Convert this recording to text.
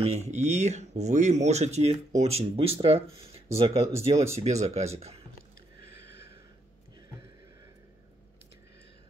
И вы можете очень быстро сделать себе заказик.